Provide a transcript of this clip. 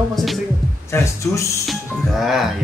Apa sih sing Just Juice. Nah,